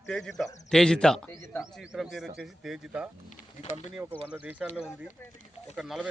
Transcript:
తేజిత. తేజిత. మిర్చి ఇతరం పేరు వచ్చేసి తేజిత. ఈ కంపెనీ ఒక 100 దేశాల్లో ఉంది. ఒక 40.